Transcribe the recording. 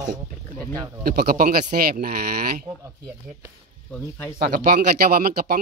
เออ ปลากระป๋องก็แซ่บนะ กบเอาเขียดเฮ็ด บ่มีไผ ปลากระป๋องก็เจ้าว่ามันกระป๋อง